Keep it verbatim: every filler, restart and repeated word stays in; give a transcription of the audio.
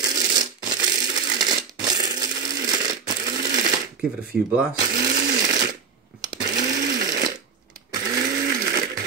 Give it a few blasts.